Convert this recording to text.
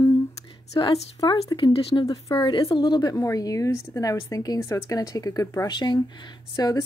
So as far as the condition of the fur, it is a little bit more used than I was thinking, so it's going to take a good brushing. So this